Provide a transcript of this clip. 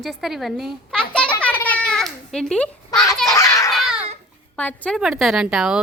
చేస్తారు ఇవన్నీ? ఏంటి పచ్చడి పడతారంట.